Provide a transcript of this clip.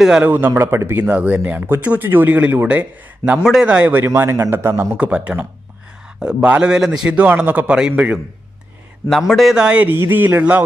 കാലവും നമ്മളെ പഠിപ്പിക്കുന്നത് അത് തന്നെയാണ്. കൊച്ചു കൊച്ചു ജോലികളിലൂടെ നമ്മുടേതായ വരുമാനം കണ്ടെത്താൻ നമുക്ക് പറ്റണം. ബാലവേല നിഷിദ്ധമാണെന്നൊക്കെ പറയുമ്പോഴും നമ്മുടേതായ രീതിയിലുള്ള